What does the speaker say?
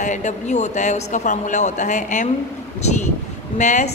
है, W होता है, उसका फार्मूला होता है mg। Mass.